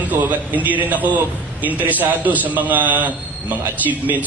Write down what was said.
Ko, but hindi rin ako interesado sa mga achievements.